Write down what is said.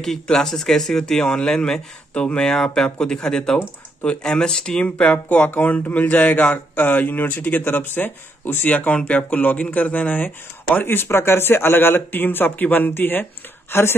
कि क्लासेस कैसी होती है ऑनलाइन में, तो मैं यहाँ पे आपको दिखा देता हूँ। तो MS team पे आपको अकाउंट मिल जाएगा यूनिवर्सिटी के तरफ से, उसी अकाउंट पे आपको लॉगिन कर देना है। और इस प्रकार से अलग अलग टीम्स आपकी बनती है। हर।